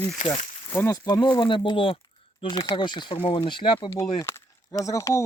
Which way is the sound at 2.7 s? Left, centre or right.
Left.